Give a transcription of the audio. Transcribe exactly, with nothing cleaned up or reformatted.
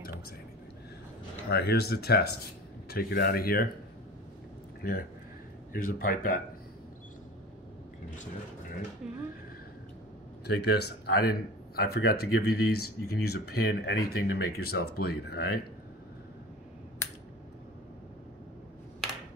Don't say anything. All right, here's the test. Take it out of here. Here, here's a pipette. Can you see it? All right. Mm-hmm. Take this. I didn't, I forgot to give you these. You can use a pin, anything to make yourself bleed, all right?